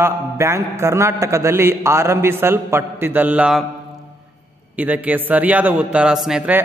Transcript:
Bank ಕರ್ನಾಟಕದಲ್ಲಿ ಆರಂಭಿಸಲ್ಪಟ್ಟಿದಲ್ಲ? ಇದಕ್ಕೆ ಸರಿಯಾದ ಉತ್ತರ ಸ್ನೇಹಿತರೆ,